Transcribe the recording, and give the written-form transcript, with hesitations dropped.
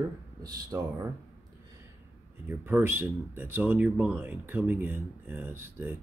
The Star, and your person that's on your mind coming in as the